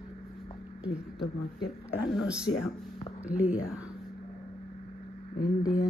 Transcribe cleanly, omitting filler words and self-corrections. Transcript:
Dito market ano siya Lia. Indian.